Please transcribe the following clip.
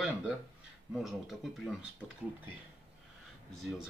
Да, можно вот такой прием с подкруткой сделать.